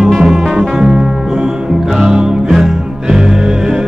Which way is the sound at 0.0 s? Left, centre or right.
Centre.